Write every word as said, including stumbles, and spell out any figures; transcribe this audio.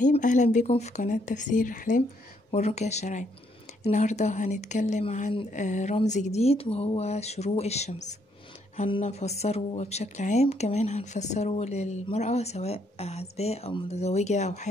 أهلا بكم في قناة تفسير الأحلام والرقية الشرعية. النهاردة هنتكلم عن رمز جديد وهو شروق الشمس. هنفسره بشكل عام، كمان هنفسره للمرأة سواء عزباء أو متزوجة أو حامل.